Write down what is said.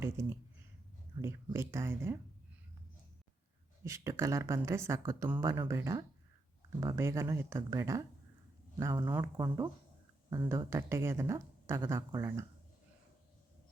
ಇದ್ದೀನಿ. ನೋಡಿ, ಬೇಯ್ತಾ ಇದೆ. ಇಷ್ಟು ಕಲರ್ ಬಂದರೆ ಸಾಕು, ತುಂಬಾ ಬೇಡ, ತುಂಬ ಬೇಗನೂ ಎತ್ತೋದು ಬೇಡ. ನಾವು ನೋಡಿಕೊಂಡು ಒಂದು ತಟ್ಟೆಗೆ ಅದನ್ನು ತೆಗೆದಾಕೊಳ್ಳೋಣ.